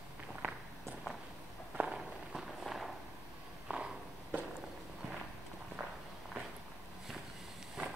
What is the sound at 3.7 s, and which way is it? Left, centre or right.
Walk, centre.